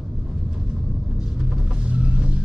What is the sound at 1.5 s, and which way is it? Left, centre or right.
Vehicle, centre.